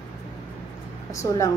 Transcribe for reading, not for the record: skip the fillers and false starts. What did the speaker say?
Kaso lang,